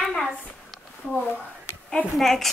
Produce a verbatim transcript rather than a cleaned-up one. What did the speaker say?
Ananas hoch. Ätna.